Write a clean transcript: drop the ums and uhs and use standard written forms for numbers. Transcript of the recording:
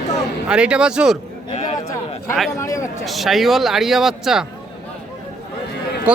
আর এইটা বাছুর শাহিওয়াল আড়িয়া বাচ্চা।